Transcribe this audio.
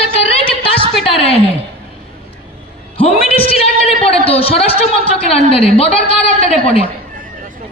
कर रहे हैं कि ताश पेटा रहे हैं? হোম মিনিস্ট্রির আন্ডারে পড়ে তো, স্বরাষ্ট্র মন্ত্রকের আন্ডারে। বর্ডার কার আন্ডারে পড়ে?